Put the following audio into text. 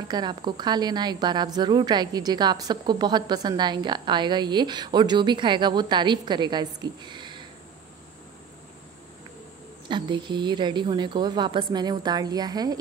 कर आपको खा लेना। एक बार आप ज़रूर ट्राई कीजिएगा, आप सबको बहुत पसंद आएगा ये, और जो भी खाएगा वो तारीफ़ करेगा इसकी। अब देखिए ये रेडी होने को वापस मैंने उतार लिया है।